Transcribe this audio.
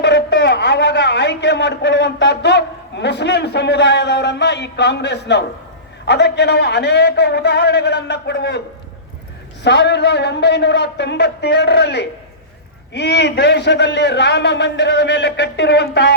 ಬರುತ್ತೋ ಆವಾಗ ಆಯ್ಕೆ ಮಾಡಿಕೊಳ್ಳುವಂತಹದ್ದು ಮುಸ್ಲಿಂ ಸಮುದಾಯದವರನ್ನ ಈ ಕಾಂಗ್ರೆಸ್ನವರು. ಅದಕ್ಕೆ ನಾವು ಅನೇಕ ಉದಾಹರಣೆಗಳನ್ನ ಕೊಡಬಹುದು. 1997ರಲ್ಲಿ ಈ ದೇಶದಲ್ಲಿ ರಾಮ ಮಂದಿರದ ಮೇಲೆ ಕಟ್ಟಿರುವಂತಹ.